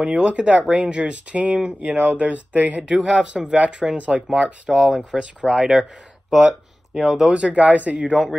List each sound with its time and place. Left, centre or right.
0.2 s speech: right
1.1 s speech: right
2.9 s speech: right
3.7 s speech: right
4.6 s speech: centre
5.1 s speech: right
5.5 s speech: right
6.3 s a sound: right
7.2 s speech: right